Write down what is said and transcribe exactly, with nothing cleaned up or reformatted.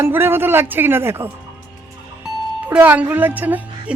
আঙ্গুরের মতো লাগছে কিনা দেখো, পুরো আঙ্গুর লাগছে না?